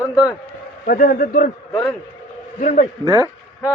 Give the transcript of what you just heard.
ধরেন ধরেন ভাই, ধরেন ধরেন ধরেন ধরেন ভাই। দে।